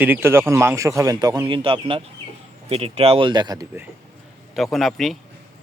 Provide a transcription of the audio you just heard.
অতিরিক্ত যখন মাংস খাবেন তখন কিন্তু আপনার পেটে ট্রাবল দেখা দিবে, তখন আপনি।